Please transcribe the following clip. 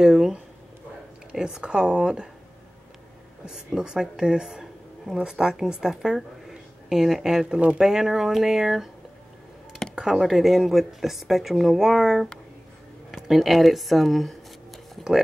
It's called, it looks like this, a little stocking stuffer, and I added the little banner on there, colored it in with the Spectrum Noir, and added some glitter.